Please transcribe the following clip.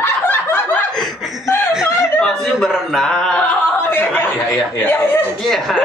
Maksudnya berenang. Oh, iya. Iya. Iya.